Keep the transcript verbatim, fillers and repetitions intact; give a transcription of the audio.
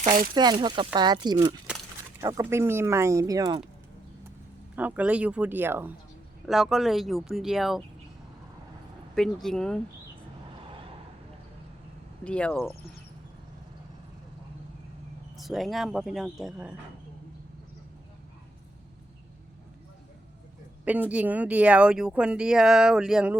ไปแฟนเขากับปลาถิ่ม เขาก็ไปมีใหม่พี่น้อง เขาก็เลยอยู่ผู้เดียว เราก็เลยอยู่คนเดียว เป็นหญิง เดียว สวยงามบ่พี่น้องจ้าค่ะ เป็นหญิงเดียวอยู่คนเดียวเลี้ยงลูก